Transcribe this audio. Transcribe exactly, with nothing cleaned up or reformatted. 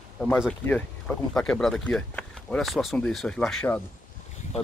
É mais aqui, ó. Olha como tá quebrado aqui, ó. Olha a situação desse, ó, lachado.